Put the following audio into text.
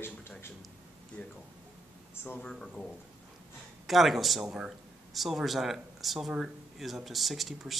Protection vehicle, silver or gold? Gotta go silver. Silver is up to 60%